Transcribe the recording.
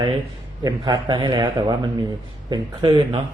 M พัทไปให้แล้ว แต่ว่ามันมีเป็นคลื่นเนาะ